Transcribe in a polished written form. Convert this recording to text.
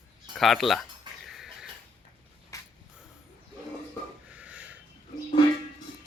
ખાટલા.